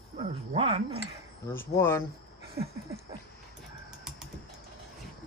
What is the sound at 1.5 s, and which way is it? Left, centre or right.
Speech, centre.